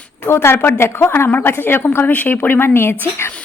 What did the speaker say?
তো তারপর দেখো, আর আমার বাচ্চা যেরকম খাবে আমি সেই পরিমাণ নিয়েছি।